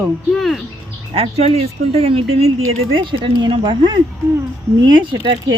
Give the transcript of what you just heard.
Actually school থেকে mid day meal দিয়ে দেবে, সেটা নিয়ে নেবা, হ্যাঁ? নিয়ে সেটা খেয়ে।